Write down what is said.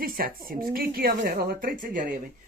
57. Скільки я виграла? 30 гривень.